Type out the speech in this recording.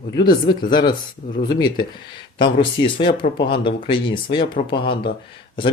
От люди звикли зараз, розумієте, там в Росії своя пропаганда, в Україні своя пропаганда.